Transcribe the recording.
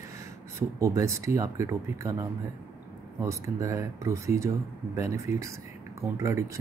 सो obesity आपके topic का नाम है और उसके अंदर है procedure, benefits and contradiction.